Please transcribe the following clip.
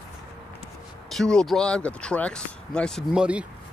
Two-wheel drive, got the tracks nice and muddy.